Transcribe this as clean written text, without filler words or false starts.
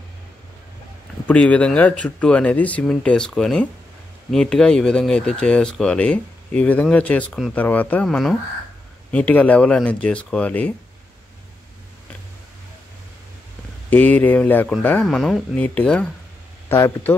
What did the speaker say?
ఇప్పుడు ఈ విధంగా చుట్టూ అనేది సిమెంట్ వేసుకొని నీట్గా ఈ విధంగా అయితే చేసుకోవాలి. ఈ విధంగా చేసుకున్న తర్వాత మనం నీట్గా లెవెల్ అనేది చేసుకోవాలి. ఎయిర్ ఏమి లేకుండా మనం నీట్గా తాపితో.